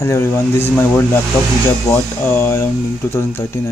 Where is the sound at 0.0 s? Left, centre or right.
Left.